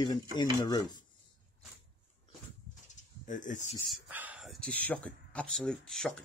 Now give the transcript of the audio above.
Even in the roof. It's just shocking, absolute shocking.